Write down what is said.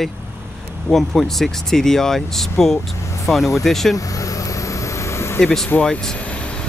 1.6 TDI Sport Final Edition, Ibis White.